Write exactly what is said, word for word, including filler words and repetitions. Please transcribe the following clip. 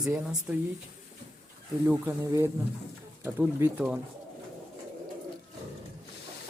Резина стоїть, пилюка не видно, а тут бетон.